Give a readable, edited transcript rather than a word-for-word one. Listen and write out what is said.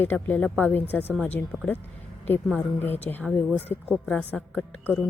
आपल्याला 1.25 इंचाचं मार्जिन पकडत टेप मारून घ्यायचे. हा व्यवस्थित कोपरा असा कट करून.